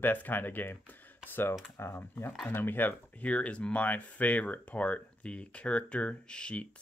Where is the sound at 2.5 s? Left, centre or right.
Left.